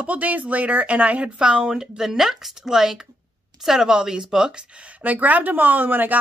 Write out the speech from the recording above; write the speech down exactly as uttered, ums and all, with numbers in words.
Couple days later, and I had found the next like set of all these books, and I grabbed them all, and when I got